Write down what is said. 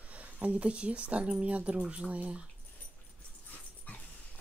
Они такие стали у меня дружные.